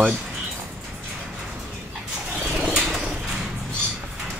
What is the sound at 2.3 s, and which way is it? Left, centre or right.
Bird, centre.